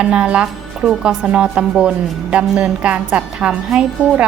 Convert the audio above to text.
ณาลักษณ์ครูกศน.ตำบลดำเนินการจัดทำให้ผู้